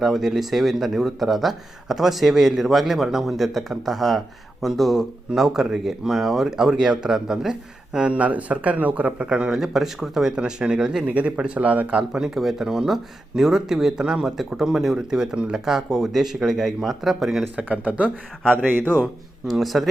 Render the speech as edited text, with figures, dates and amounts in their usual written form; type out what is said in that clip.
ಅವಧಿಯಲ್ಲಿ ಸೇವೆಯಿಂದ ನಿವೃತ್ತರಾದ ಅಥವಾ ಸೇವೆಯಲ್ಲಿರುವಾಗಲೇ ಮರಣ ಹೊಂದಿರತಕ್ಕಂತಹ ಒಂದು ನೌಕರರಿಗೆ ಅವ್ರಿಗೆ ಯಾವ ಥರ ಅಂತಂದರೆ, ಸರ್ಕಾರಿ ನೌಕರರ ಪ್ರಕರಣಗಳಲ್ಲಿ ಪರಿಷ್ಕೃತ ವೇತನ ಶ್ರೇಣಿಗಳಲ್ಲಿ ನಿಗದಿಪಡಿಸಲಾದ ಕಾಲ್ಪನಿಕ ವೇತನವನ್ನು ನಿವೃತ್ತಿ ವೇತನ ಮತ್ತು ಕುಟುಂಬ ನಿವೃತ್ತಿ ವೇತನ ಲೆಕ್ಕ ಹಾಕುವ ಉದ್ದೇಶಗಳಿಗಾಗಿ ಮಾತ್ರ ಪರಿಗಣಿಸ್ತಕ್ಕಂಥದ್ದು. ಆದರೆ ಇದು ಸದರಿ.